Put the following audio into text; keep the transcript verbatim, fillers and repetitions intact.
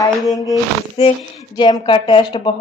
देंगे, जिससे जैम का टेस्ट बहुत।